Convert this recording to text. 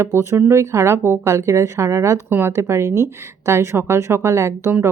প্রচণ্ডই খারাপ, ও কালকে সারা রাত ঘুমাতে পারেনি, তাই সকাল সকাল একদম।